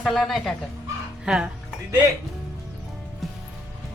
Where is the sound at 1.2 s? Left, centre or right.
Centre.